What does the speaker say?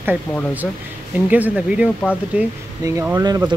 Type models. In case இந்த வீடியோவை பார்த்துட்டு நீங்கள் ஆன்லைனில் பார்த்து.